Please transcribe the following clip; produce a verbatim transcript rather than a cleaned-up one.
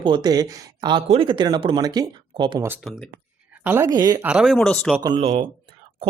పోతే ఆ కోరిక తీరినప్పుడు మనకి కోపం వస్తుంది. అలాగే అరవై మూడో శ్లోకంలో.